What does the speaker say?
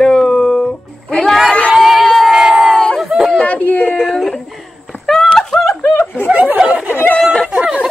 Hello. We love you. We love you.